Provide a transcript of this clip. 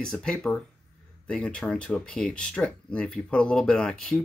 Piece of paper that you can turn to a pH strip. And if you put a little bit on a Q.